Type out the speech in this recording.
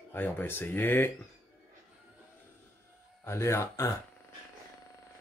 Allez, on va essayer. Aller à 1.